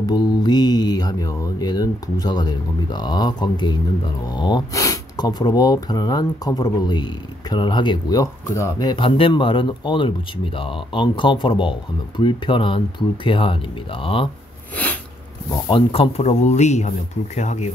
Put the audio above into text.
Comfortably 하면 얘는 부사가 되는 겁니다. 관계 있는 단어. Comfortable 편안한, comfortably 편안하게고요. 그 다음에 반대말은 un을 붙입니다. Uncomfortable 하면 불편한, 불쾌한입니다. 뭐 uncomfortably 하면 불쾌하게.